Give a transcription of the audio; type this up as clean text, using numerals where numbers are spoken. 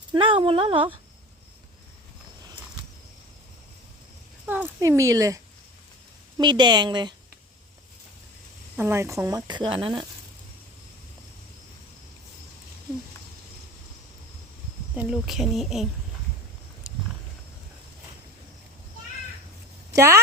เน่าหมดแล้วเหรอ อ้าวไม่มีเลย มีแดงเลย อะไรของมะเขือนั่นอะ เป็นลูกแค่นี้เอง จ้า